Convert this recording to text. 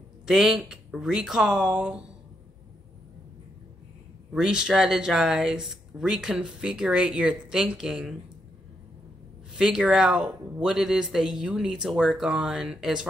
Think, recall, re-strategize, reconfigure your thinking, figure out what it is that you need to work on as far